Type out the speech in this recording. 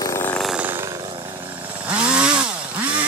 (no speech)